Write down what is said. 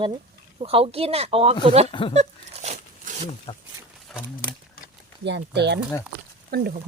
อนภูเขากินอ่ะออกคุณว่า นี่ครับของมันนะ ย่านแตน มันดอก